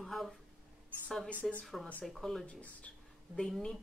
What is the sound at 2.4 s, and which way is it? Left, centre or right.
Speech, left.